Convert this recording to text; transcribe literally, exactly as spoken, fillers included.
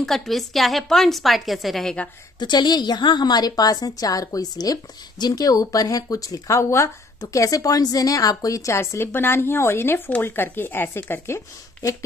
का ट्विस्ट क्या है, पॉइंट्स पार्ट कैसे रहेगा। तो चलिए, यहाँ हमारे पास है चार कोई स्लिप जिनके ऊपर है कुछ लिखा हुआ। तो कैसे पॉइंट्स देने हैं आपको, ये चार स्लिप बनानी है और इन्हें फोल्ड करके ऐसे करके एक।